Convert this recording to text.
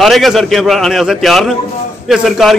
सारे गै सड़कें पर आने आस्तै त्यार न। एह् सरकार।